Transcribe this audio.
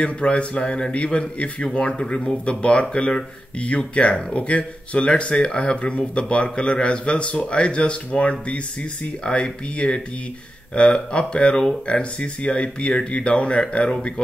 Price line, and even if you want to remove the bar color, you can. Okay, so let's say I have removed the bar color as well. So I just want the CCIPAT up arrow and CCIPAT down arrow, because